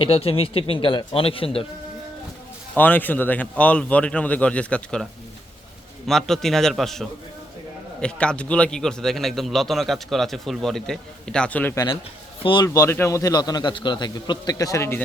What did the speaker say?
এটা হচ্ছে মিষ্টি পিঙ্ক কালার, অনেক সুন্দর, অনেক সুন্দর। দেখেন অল বডিটার মধ্যে গর্জিয়াস কাজ করা, মাত্র 3500। এই কাজগুলো কি করছে দেখেন, একদম লতানো কাজ করা আছে ফুল বডিতে। এটা আঁচলের প্যানেল, ফুল বডিটার মধ্যে লতানো কাজ করা থাকবে প্রত্যেকটা শাড়ি ডিজাইন।